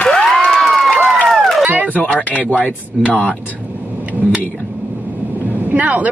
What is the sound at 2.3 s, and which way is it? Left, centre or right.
Speech, left.